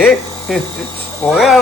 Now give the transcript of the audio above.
പുകയാണ്.